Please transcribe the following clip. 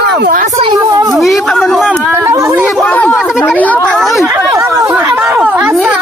Asa imo? Nangipa man, ma'am. Nangipa. Nangipa, oy. Asa?